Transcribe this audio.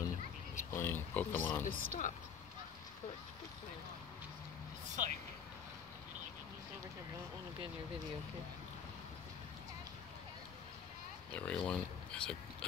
Is playing Pokemon. Just stop. Collect Pokemon. It's like over here, but I don't want to be in your video, okay? Everyone is